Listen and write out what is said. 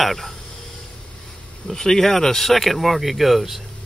We'll see how the second market goes.